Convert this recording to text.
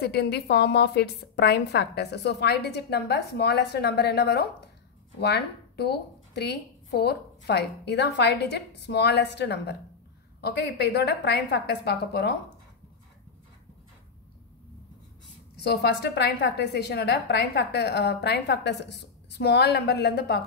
It in the form of its prime factors. So 5 digit number, smallest number என்ன வரும்? 1 2 3 4 5. இதுதான் 5 digit smallest number. Okay, இப்போ இதோட prime factors பார்க்க போகிறோம். So first prime ஃபேக்டரைசேஷனோட prime factors small நம்பர்லேருந்து பார்க்க.